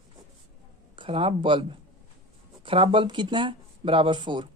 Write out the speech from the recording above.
खराब बल्ब, खराब बल्ब कितना है बराबर 4।